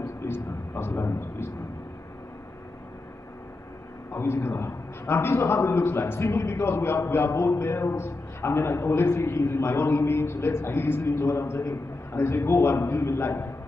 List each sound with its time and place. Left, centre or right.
0.3 s speech: left
4.1 s a man's voice: left